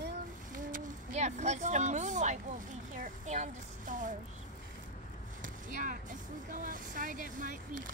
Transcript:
Yeah, because the moonlight will be here and the stars. Yeah, if we go outside, it might be.